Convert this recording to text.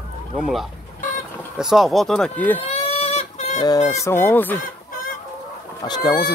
Vamos lá. Pessoal, voltando aqui, são 11, acho que é 11.